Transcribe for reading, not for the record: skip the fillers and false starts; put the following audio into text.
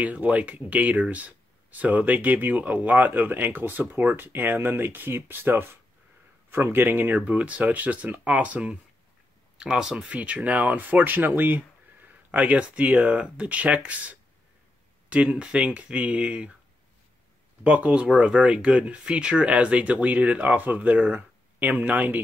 Like gaiters. So they give you a lot of ankle support, and then they keep stuff from getting in your boot. So it's just an awesome, awesome feature. Now, unfortunately, I guess the Czechs didn't think the buckles were a very good feature, as they deleted it off of their M90.